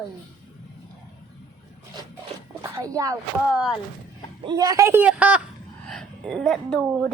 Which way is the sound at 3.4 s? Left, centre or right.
Centre.